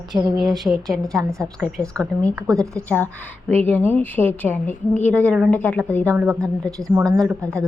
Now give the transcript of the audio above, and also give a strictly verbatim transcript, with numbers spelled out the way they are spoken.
చేయండి, video share చేయండి, channel subscribe చేసుకోండి. మీకు కుదిరితే చా వీడియోని షేర్ చేయండి. ఈరోజు ఇరవై రెండు క్యారెట్ల పది గ్రాముల బంగారం ధర వచ్చేసి మూడు వందల రూపాయలు తగ్గుదల.